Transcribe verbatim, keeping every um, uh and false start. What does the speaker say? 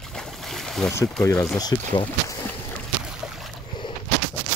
Za szybko i raz za szybko.